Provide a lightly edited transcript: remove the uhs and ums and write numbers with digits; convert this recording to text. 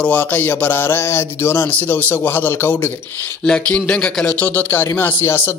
Barwaaqo iyo baraare aadi doonaan, sida uu isagu hadalka u dhigay. Laakiin dhanka kaleeto, dadka arrimaha siyaasadda.